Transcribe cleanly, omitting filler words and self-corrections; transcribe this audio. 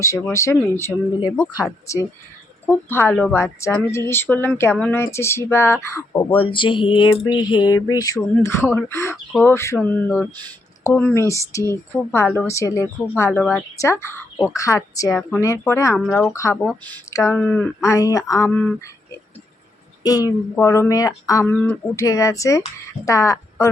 বসে বসে মৌসুম্বি লেবু খাচ্ছে। খুব ভালো বাচ্চা। আমি জিজ্ঞেস করলাম কেমন হয়েছে শিবা, ও বলছে হেভি হেভি সুন্দর, খুব সুন্দর, খুব মিষ্টি, খুব ভালো ছেলে, খুব ভালো বাচ্চা। ও খাচ্ছে এখন, এরপরে আমরাও খাবো, কারণ এই আম, এই গরমের আম উঠে গেছে। তা।